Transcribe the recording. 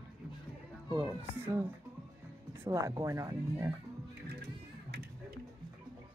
Who else? It's a lot going on in here.